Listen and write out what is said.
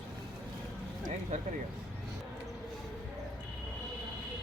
সরকারি গাছ।